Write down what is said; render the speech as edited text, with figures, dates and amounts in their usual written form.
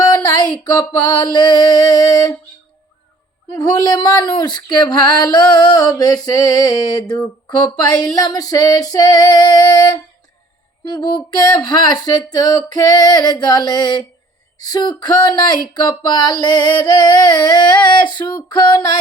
নাই কপালে। ভুল মানুষকে ভালোবেসে দুঃখ পাইলাম শেষে, বুকে ভাসে চোখের জলে, সুখ নাই কপালে রে, সুখ নাই।